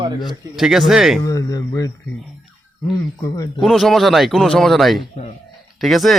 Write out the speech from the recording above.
ঠিক আছে, কোনো সমস্যা নাই, কোনো সমস্যা নাই, ঠিক আছে।